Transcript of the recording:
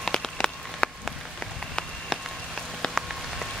(no speech)